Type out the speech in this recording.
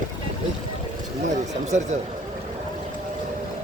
ചുമ്മാ സംസാരിച്ചത്.